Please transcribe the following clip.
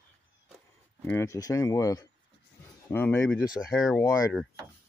Yeah, it's the same width. Well, maybe just a hair wider.